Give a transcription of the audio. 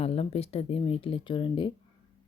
అల్లం పేస్ట్ అది ఏం వేయట్లేదు చూడండి.